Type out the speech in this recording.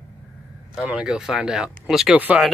I'm gonna go find out. Let's go find